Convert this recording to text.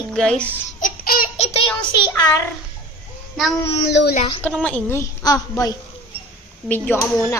Guys. Ito yung CR ng Lula. Huwag ka nang maingay. Ah, boy. Video ka muna.